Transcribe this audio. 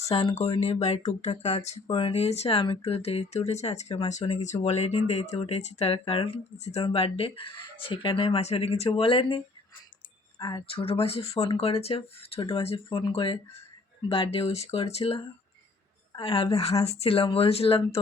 স্নান করে নিয়ে বাড়ির টুকটাক কাজ করে নিয়েছে। আমি একটু দেরিতে উঠেছি আজকে, মাসিমণি কিছু বলেনি দেরিতে উঠেছি, তার কারণ তোমার বার্থডে, সেখানে মাসিমণি কিছু বলেনি। আর ছোটো মাসি ফোন করেছে, ছোটো মাসি ফোন করে বার্থডে উইশ করছিল, আর আমি হাসছিলাম, বলছিলাম তো।